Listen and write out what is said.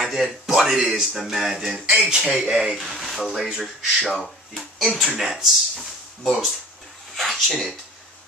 Dan, but it is the Mad Dan, aka the Laser Show, the internet's most passionate